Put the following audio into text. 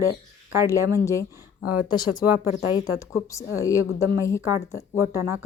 काढल्या म्हणजे तशाच वापरता येतात. खूप एकदमही काढता वाटाणा.